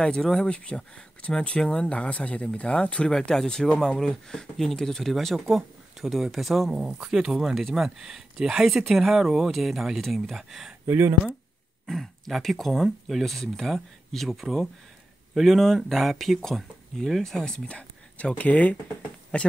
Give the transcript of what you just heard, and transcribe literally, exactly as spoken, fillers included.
사이즈로 해보십시오. 그렇지만 주행은 나가서 하셔야 됩니다. 조립할 때 아주 즐거운 마음으로 유님께서 조립하셨고, 저도 옆에서 뭐 크게 도움은 안 되지만 이제 하이 세팅을 하러 이제 나갈 예정입니다. 연료는 라피콘 연료 썼습니다. 이십오 퍼센트 연료는 라피콘을 사용했습니다. 자, 오케이.